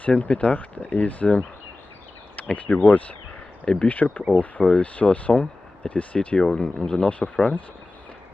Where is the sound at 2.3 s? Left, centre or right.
Left.